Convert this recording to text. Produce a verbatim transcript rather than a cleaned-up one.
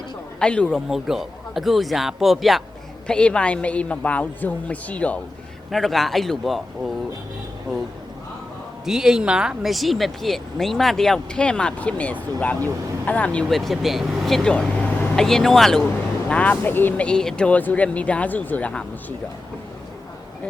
အဲ့လိုတော့မဟုတ်တော့အခုစားပေါ်ပြောက်ဖအေပိုင်မအေမပါဘူးဇုံမရှိတော့ဘူး။နောက်တော့ကအဲ့လိုပေါ့ဟိုဟိုဒီအိမ်မှာမရှိမဖြစ်မိန်းမတယောက်ထဲ့မှဖြစ်မယ်ဆိုတာမျိုးအဲ့ဒါမျိုးပဲဖြစ်တဲ့ဖြစ်တော့တယ်အရင်တော့ကလို့ငါဖအေမအေအတော်ဆိုတဲ့မိသားစုဆိုတာဟာမရှိတော့။